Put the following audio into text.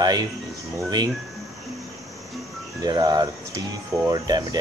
Is moving. There are 3-4 Demodex.